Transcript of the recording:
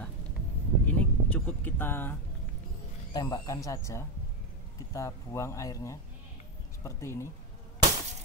Ini cukup kita tembakkan saja, kita buang airnya seperti ini.